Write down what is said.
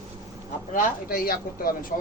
আপনারা এটা ইয়া করতে পারবেন।